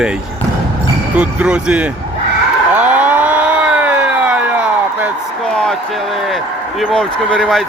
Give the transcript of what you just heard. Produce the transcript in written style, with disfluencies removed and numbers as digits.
Тут, друзі. Ой-ой-ой, підскочили. І Вовчко вириває.